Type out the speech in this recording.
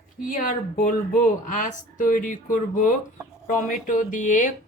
কি আর বলবো, আজ তৈরি করব টমেটো দিয়ে।